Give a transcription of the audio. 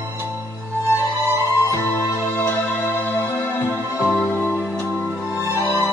(no speech)